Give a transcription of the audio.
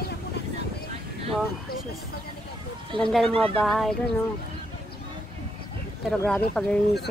Oh, sus. Ang ganda ng mga bahay doon, oh. Pero grabe paglilinis.